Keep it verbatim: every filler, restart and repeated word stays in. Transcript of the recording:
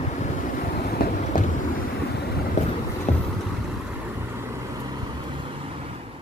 (no speech)